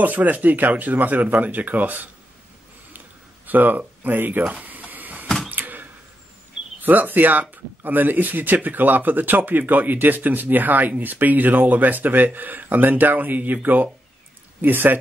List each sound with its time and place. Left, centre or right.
0.0 s speech: right
3.4 s a sound: right
6.8 s speech: right